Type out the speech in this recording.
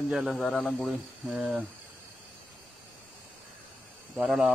ധാരാളം.